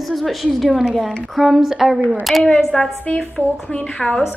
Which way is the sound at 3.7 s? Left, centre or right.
Centre.